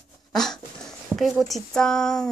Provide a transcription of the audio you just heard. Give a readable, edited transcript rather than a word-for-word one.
그리고 뒷장.